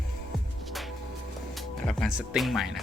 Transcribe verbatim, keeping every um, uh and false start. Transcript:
ได้รับการ setting ใหม่นะ